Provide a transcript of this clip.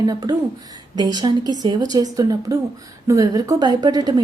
అయినప్పుడు, దేశానికి సేవ చేస్తున్నప్పుడు నువ్వెవరికో భయపడటం.